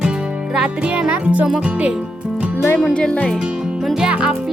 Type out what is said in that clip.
रात्री आहे ना चमकते लय, म्हणजे लय, म्हणजे आपल्या.